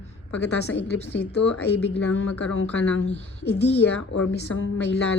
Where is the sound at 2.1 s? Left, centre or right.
Left.